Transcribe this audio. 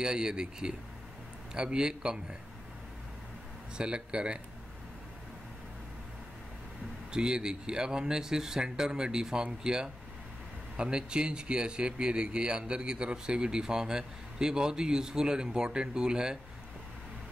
ये देखिए अब ये कम है, सेलेक्ट करें तो ये देखिए अब हमने सिर्फ सेंटर में डिफॉर्म किया, हमने चेंज किया शेप। ये देखिए ये अंदर की तरफ से भी डिफॉर्म है। तो ये बहुत ही यूज़फुल और इम्पोर्टेंट टूल है।